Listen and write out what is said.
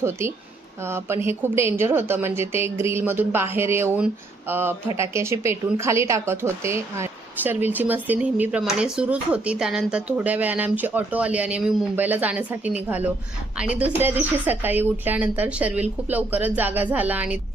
होती. पण हे खूप डेंजर होतं, म्हणजे ते ग्रिलमधून बाहेर येऊन फटाके असे पेटून खाली टाकत होते. आणि शर्विलची मस्ती नेहमीप्रमाणे सुरूच होती. त्यानंतर थोड्या वेळाने आमची ऑटो आली आणि आम्ही मुंबईला जाण्यासाठी निघालो. आणि दुसऱ्या दिवशी सकाळी उठल्यानंतर शर्विल खूप लवकरच जागा झाला आणि.